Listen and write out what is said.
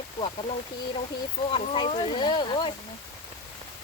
ปวกกับน้องพี น้องพีฟ้อนใส่เด้อ โอ้ย